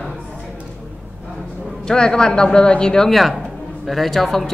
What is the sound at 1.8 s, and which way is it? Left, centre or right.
A man's voice, centre.